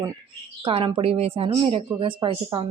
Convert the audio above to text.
కారం పొడి వేసాను. మీరు ఎక్కువగా స్పైసీ కావాలి.